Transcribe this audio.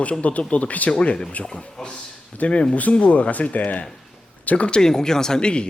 좀 더 피치를 올려야 돼, 무조건. 그 때문에 무승부가 갔을 때 적극적인 공격한 사람이 이기기.